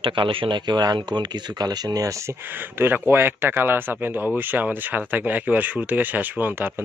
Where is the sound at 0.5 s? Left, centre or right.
Right.